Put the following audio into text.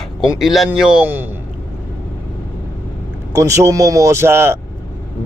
Kung ilan yung konsumo mo sa